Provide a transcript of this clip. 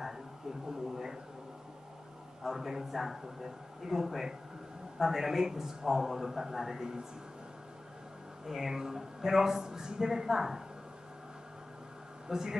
Che il comune ha organizzato e dunque fa veramente scomodo parlare degli zingari. Però lo si deve fare. Lo si deve.